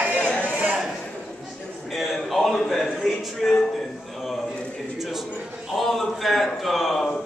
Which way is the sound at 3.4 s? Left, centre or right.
Centre.